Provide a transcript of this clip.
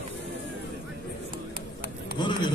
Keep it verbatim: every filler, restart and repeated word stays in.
Goran je.